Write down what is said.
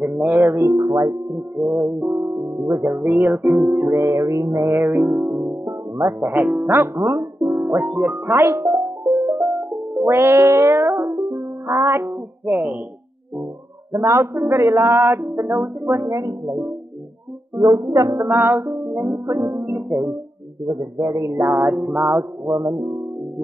Mary quite contrary. She was a real contrary Mary. She must have had something. Was she a type? Well, hard to say. The mouth was very large, the nose it wasn't any place. She opened up the mouth, and then you couldn't see the face. She was a very large-mouthed woman. She